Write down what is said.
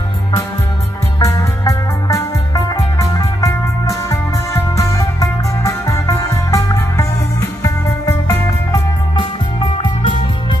(no speech)